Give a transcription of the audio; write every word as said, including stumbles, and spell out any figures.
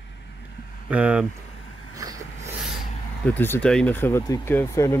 Um, dat is het enige wat ik uh, verder.